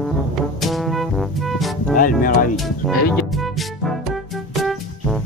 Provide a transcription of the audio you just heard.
હાલ મેળ આવી ગયો. આવી ગયો.